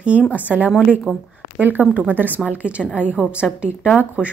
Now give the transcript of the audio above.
अस्सलाम वालेकुम, welcome to Mother Small Kitchen। I hope सब ठीक ठाक खुश।